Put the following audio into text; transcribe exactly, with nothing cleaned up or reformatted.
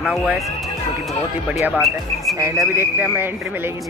बना हुआ है, जो कि बहुत ही बढ़िया बात है। एंड अभी देखते हैं हमें एंट्री मिलेगी नहीं।